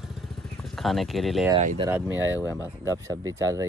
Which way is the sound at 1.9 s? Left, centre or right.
Centre.